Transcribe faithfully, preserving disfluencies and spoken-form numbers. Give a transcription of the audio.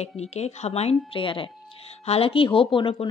Technique है, एक Hawaiian prayer है। हालांकि होपोनोपोनो।